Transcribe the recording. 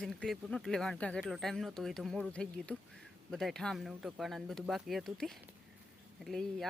Clip નહોતું લેવાનું, કારણ કે એટલો ટાઈમ નહોતો હોય તો મોડું થઈ ગયું હતું. બધા ઠામ ને ઉટકવાના ને બધું બાકી હતું તી, એટલે એ.